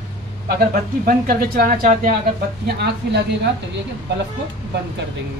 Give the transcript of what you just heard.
अगर बत्ती बंद करके चलाना चाहते हैं, अगर बत्तियां आँख में लगेगा तो ये बल्ब को बंद कर देंगे।